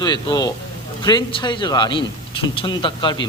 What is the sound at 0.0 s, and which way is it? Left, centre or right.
Speech, centre.